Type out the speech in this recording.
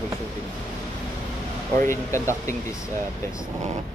Troubleshooting or in conducting this test.